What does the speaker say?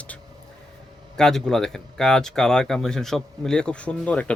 কাজগুলো দেখেন, কাজ, কালার কম্বিনেশন সব মিলিয়ে খুব সুন্দর একটা।